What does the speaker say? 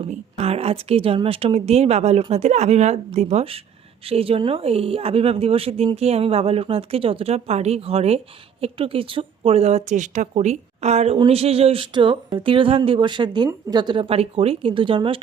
আর আজকে জন্মাষ্টমীর দিন বাবা লোকনাথের আবির্ভাব দিবস, সেই জন্য এই আবির্ভাব দিবসের দিনকেই আমি বাবা লোকনাথকে যতটা পারি ঘরে একটু কিছু করে দেওয়ার চেষ্টা করি। আর 19শে জ্যৈষ্ঠ তিরোধান দিবসের দিন যতটা পারি করি, কিন্তু জন্মাষ্টমী।